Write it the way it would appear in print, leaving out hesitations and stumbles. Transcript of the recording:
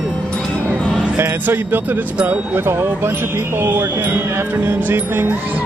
And so you built it at Sprout with a whole bunch of people working afternoons, evenings.